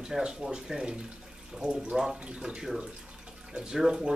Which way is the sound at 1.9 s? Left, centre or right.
Centre.